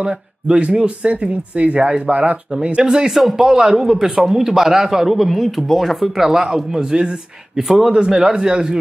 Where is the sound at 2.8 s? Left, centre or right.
Centre.